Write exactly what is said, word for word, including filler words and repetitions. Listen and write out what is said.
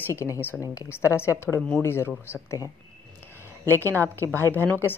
किसी की नहीं सुनेंगे। इस तरह से आप थोड़े मूडी ज़रूर हो सकते हैं, लेकिन आपके भाई बहनों के